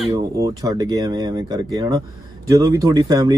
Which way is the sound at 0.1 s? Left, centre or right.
Centre.